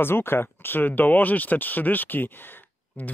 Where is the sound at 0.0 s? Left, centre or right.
Left.